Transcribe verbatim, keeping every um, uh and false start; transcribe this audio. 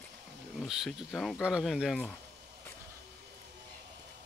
No sítio tem um cara vendendo.